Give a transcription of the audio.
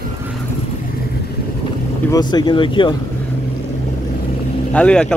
E vou seguindo aqui, ó. Ali, aquela.